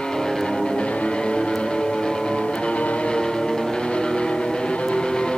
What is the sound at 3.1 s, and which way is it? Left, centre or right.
Music, centre.